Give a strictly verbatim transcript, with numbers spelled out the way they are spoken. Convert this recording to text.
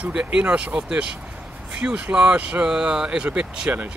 To the inners of this fuselage uh, is a bit challenging.